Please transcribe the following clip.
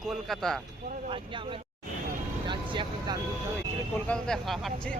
কলকাতা। আজকে আমরা যাচ্ছি এখন চাঁদপুর। কলকাতাতে হাঁটছি।